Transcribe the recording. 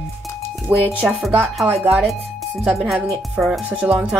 which I forgot how I got it since I've been having it for such a long time.